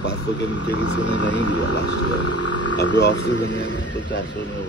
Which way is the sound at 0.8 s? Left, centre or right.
Left.